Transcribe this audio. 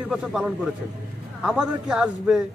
বছর পালন করেছেন। আমাদেরকে আসবে।